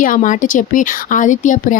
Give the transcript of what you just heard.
ఆ మాట చెప్పి ఆదిత్య.